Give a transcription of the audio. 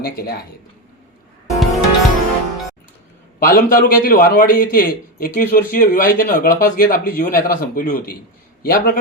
केल्या आहेत. पालम तालुक्यातील वानवाडी येथे 21 वर्षीय विवाहितेनं गळफास घेत आपली जीवनयात्रा संपवली होती. या प्रकरणी.